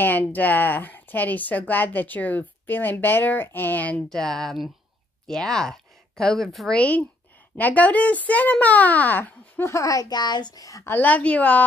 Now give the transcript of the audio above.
And Teddy's so glad that you're feeling better and, yeah, COVID free. Now go to the cinema. All right, guys. I love you all.